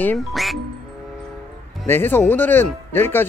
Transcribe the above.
네, 해서 오늘은 여기까지.